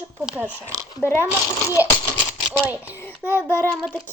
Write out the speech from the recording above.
По-перше, беремо такі. Ой, ми беремо такі.